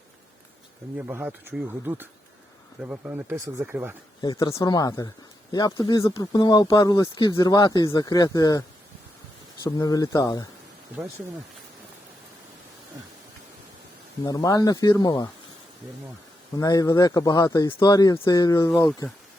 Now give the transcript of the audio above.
Там є багато, чую, гудуть. Треба, певне, писок закривати. Як трансформатор. Я б тобі запропонував пару листків зірвати і закрити, щоб не вилітали. Ти бачиш, що вона? Нормальна фірмова. Ярмо. У неї велика багата історія в цієї рибалки.